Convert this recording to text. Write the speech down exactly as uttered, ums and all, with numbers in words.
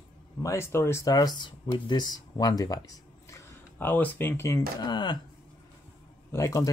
My story starts with this one device. I was thinking, ah, like on the